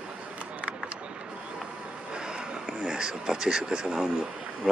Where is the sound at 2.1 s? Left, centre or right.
Right.